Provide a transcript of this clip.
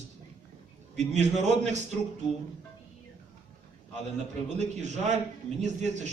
Від міжнародних структур. Але, на превеликий жаль, мені здається,